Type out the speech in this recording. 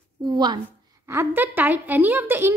1. At that time, any of the